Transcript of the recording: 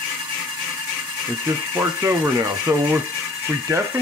It just sparks over now. So we definitely